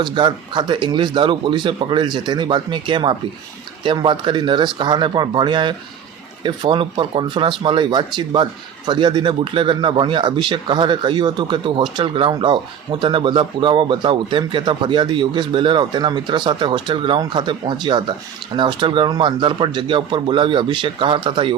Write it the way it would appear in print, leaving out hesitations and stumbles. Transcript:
ગામ ખાતે ઇંગ્લિશ દારૂ પોલીસે પકડેલ છે તેની બાતમી કેમ આપી તેમ વાત કરી નરેશ કહારને પણ ભાણિયાએ એ ફોન ઉપર કોન્ફરન્સમાં લઈ વાતચીત બાદ ફરિયાદીને બુટલેગરના ભાણિયા અભિષેક કહારે કહ્યું હતું કે તું હોસ્ટેલ ગ્રાઉન્ડ આવ, હું તને બધા પુરાવા બતાવું તેમ કહેતા ફરિયાદી યોગેશ બેલેરાવ તેના મિત્ર સાથે હોસ્ટેલ ગ્રાઉન્ડ ખાતે પહોંચ્યા હતા અને હોસ્ટેલ ગ્રાઉન્ડમાં અંધારપટ જગ્યા ઉપર બોલાવી અભિષેક કહાર તથા.